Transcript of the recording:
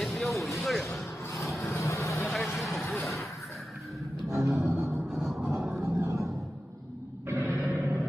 也只有我一个人，感觉还是挺恐怖的。